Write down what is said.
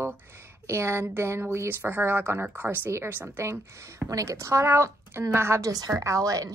And then we'll use for her like on her car seat or something when it gets hot out. And then I have just her owlet in